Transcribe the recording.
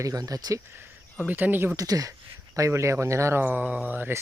வந்தாச்சு. அப்படி தண்ணிக்கு விட்டுட்டு பைவழியாக கொஞ்ச நேரம் ரெஸ்ட்.